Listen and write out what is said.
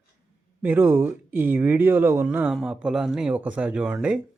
మీరు ఈ వీడియోలో ఉన్న మా పొలాన్ని ఒకసారి చూడండి.